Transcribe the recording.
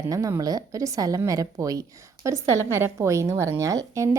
നമ്മൾ ഒരു സ്ഥലം വരെ പോയി. ഒരു സ്ഥലം വരെ പോയി എന്ന് പറഞ്ഞാൽ എന്റെ